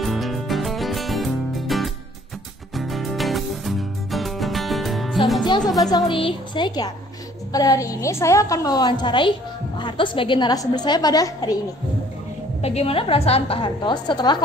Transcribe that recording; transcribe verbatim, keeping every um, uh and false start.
Selamat siang Sobat Songli, saya Kiara. Pada hari ini saya akan mewawancarai Pak Harto sebagai narasumber saya pada hari ini. Bagaimana perasaan Pak Harto setelah